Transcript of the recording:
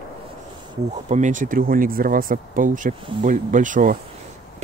Ух, поменьше треугольник взорвался, получше большого.